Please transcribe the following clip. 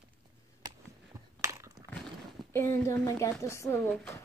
And I got this little